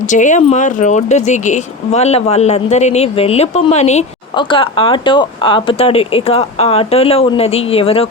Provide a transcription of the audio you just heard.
Jayamma road దిగి వాళ్ళందరినీ వెళ్ళిపోమని ఒక ఆటో ఆపుతాడు. ఇక ఆ ఆటోలో ఉన్నది ఎవరో.